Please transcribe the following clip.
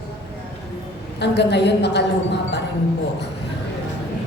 Hanggang ngayon, makaluma pa rin po.